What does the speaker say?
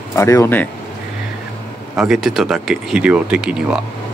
あれをね、あげてただけ、肥料的には。